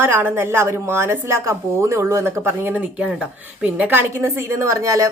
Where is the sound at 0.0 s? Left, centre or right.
Right.